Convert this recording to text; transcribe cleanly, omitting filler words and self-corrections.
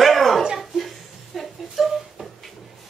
Perro.